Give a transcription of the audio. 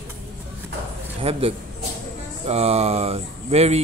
Have the very